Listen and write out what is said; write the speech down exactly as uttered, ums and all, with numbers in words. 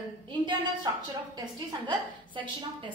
Internal structure of testis and the section of testis.